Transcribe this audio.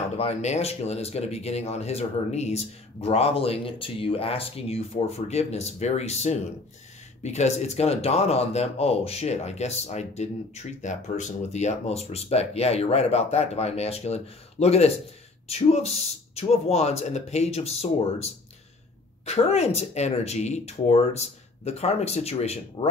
Divine Masculine is going to be getting on his or her knees, groveling to you, asking you for forgiveness very soon, because it's going to dawn on them, oh shit, I guess I didn't treat that person with the utmost respect. Yeah, you're right about that, Divine Masculine. Look at this. Two of Wands and the Page of Swords. Current energy towards the karmic situation.